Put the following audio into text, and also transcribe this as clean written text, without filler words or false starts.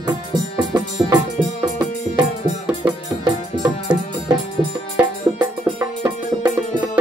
मुझको भी लगा प्यारा।